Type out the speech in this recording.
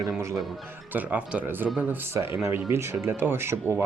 Неможливим. Тож автори зробили все і навіть більше для того, щоб у